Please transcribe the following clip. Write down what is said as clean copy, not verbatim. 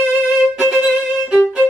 (no speech)